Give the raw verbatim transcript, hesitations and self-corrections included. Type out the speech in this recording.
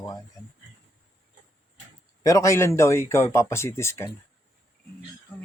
Pero kailan daw ikaw ipapa-C T scan? Eh, kung